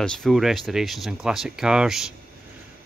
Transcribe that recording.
Does full restorations and classic cars.